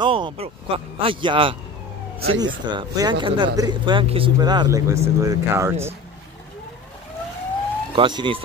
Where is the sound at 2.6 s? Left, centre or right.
Centre.